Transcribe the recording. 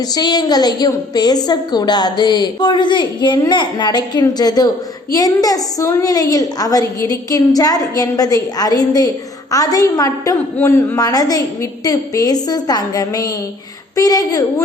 விஷயங்களையும் பேசக்கூடாது. இப்பொழுது என்ன நடக்கின்றதோ, எந்த சூழ்நிலையில் அவர் இருக்கின்றார் என்பதை அறிந்து அதை மட்டும் உன் மனதை விட்டு பேசு தங்கமே. பிறகு.